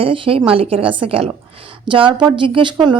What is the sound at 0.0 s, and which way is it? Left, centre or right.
Speech, right.